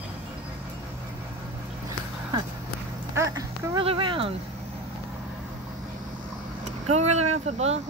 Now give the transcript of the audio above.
Go roll around. Go roll around, football.